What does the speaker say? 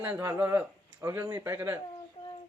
นั่นถอดแล้วเอาเครื่องนี้ไปก็ได้